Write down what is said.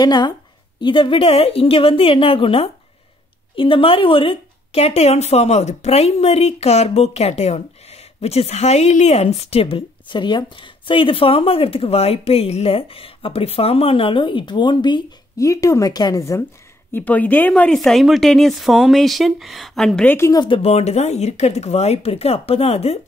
ஏன்னா இதை விட இங்கே வந்து என்ன ஆகும்னா இந்த மாதிரி ஒரு கேட்டையான் ஃபார்ம் ஆகுது, primary carbocation which is highly unstable. சரியா? ஸோ இது ஃபார்ம் ஆகிறதுக்கு வாய்ப்பே இல்லை. அப்படி ஃபார்ம் ஆனாலும் it won't be E2 mechanism. இப்போ இதே மாதிரி simultaneous formation and breaking of the bond தான் இருக்கிறதுக்கு வாய்ப்பு இருக்குது. அப்போ தான் அது.